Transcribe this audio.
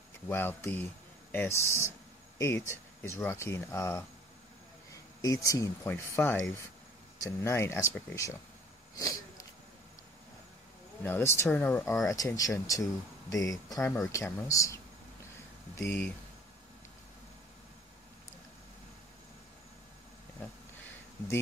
while the S8 is rocking a 18.5 to 9 aspect ratio. Now let's turn our attention to the primary cameras. The